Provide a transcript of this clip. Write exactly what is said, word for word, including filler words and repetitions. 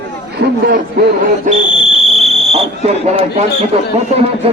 সুন্দর গোল হয়েছে। আজকের খেলায় কাঙ্ক্ষিত প্রথম।